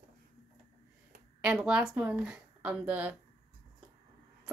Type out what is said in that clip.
And the last one on the